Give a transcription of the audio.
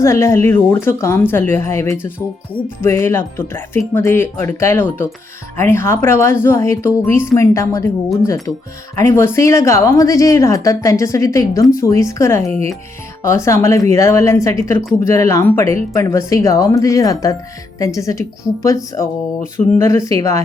झालं हल्ली रोडचं काम चालू आहे, हायवेचं, सो खूप वेळ लागतो, ट्रॅफिकमध्ये अडकायला होतं. आणि हा प्रवास जो आहे तो 20 मिनिटांमध्ये होऊन जातो. आणि वसईला गावामध्ये जे राहतात त्यांच्यासाठी तर एकदम सोयीस्कर आहे हे. असं आम्हाला विरारवाल्यांसाठी तर खूप जरा लांब पडेल, पण वसई गावामध्ये जे राहतात त्यांच्यासाठी खूपच सुंदर सेवा आहे.